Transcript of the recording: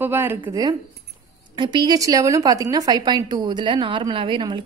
இருக்குது. பிஹெச் லெவலும் பார்த்தீங்கன்னா 5.2 இதில் நார்மலாகவே நம்மளுக்கு.